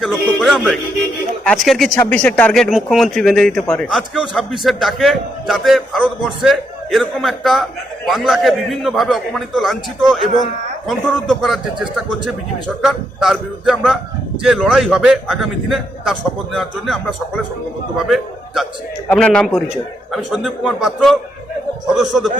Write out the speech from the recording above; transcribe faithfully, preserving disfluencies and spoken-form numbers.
লক্ষ্য করে আমরা এগিয়ে। আজকের কি ছাব্বিশের টার্গেট মুখ্যমন্ত্রী বেঁধে দিতে পারে? আজকেও ছাব্বিশের ডাকে, যাতে ভারতবর্ষে এরকম একটা বাংলাকে বিভিন্নভাবে অপমানিত, লাঞ্ছিত এবং কণ্ঠরুদ্ধ করার যে চেষ্টা করছে বিজেপি সরকার, তার বিরুদ্ধে আমরা যে লড়াই হবে আগামী দিনে, তার শপথ নেওয়ার জন্য আমরা সকলে সংঘবদ্ধভাবে যাচ্ছি। আপনার নাম পরিচয়? আমি সন্দীপ কুমার পাত্র, সদস্য, দক্ষিণ।